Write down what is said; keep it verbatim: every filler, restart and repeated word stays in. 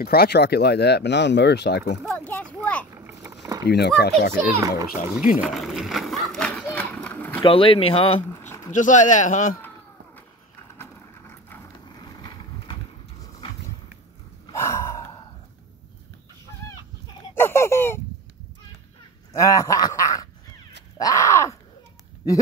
A crotch rocket like that, but not a motorcycle. But guess what? Even though a crotch rocket is a motorcycle, you know what I mean. It's gonna leave me, huh? Just like that, huh? Ah!